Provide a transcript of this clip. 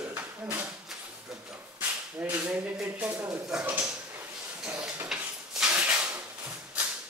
Vende che.